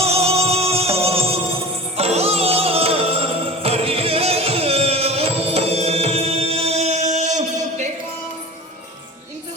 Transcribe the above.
ದೇವಾ, ಇಂತಹ.